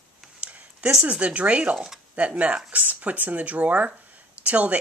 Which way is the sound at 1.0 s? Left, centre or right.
Right.